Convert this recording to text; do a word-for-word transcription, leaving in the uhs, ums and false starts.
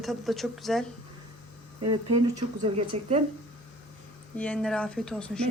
Tadı da çok güzel. Evet, peynir çok güzel gerçekten. Yiyenlere afiyet olsun.